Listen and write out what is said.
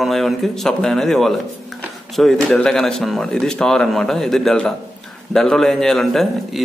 R1 Y1కి supply అనేది ఇవ్వాలి. So ఇది డెల్టా కనెక్షన్ అనమాట, ఇది స్టార్ అనమాట, ఇది డెల్టా. డెల్టాలో ఏం చేయాలంటే ఈ